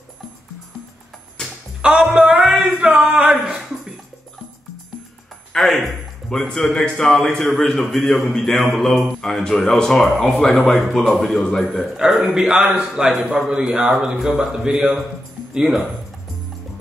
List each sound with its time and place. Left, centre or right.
1.4 s music: centre
1.8 s music: centre
2.2 s a sound: centre
5.5 s a man's voice: centre
12.0 s a man's voice: centre